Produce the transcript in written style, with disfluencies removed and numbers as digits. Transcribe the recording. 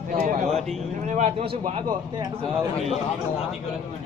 Wadi. Mana waktu masuk bago. Awi.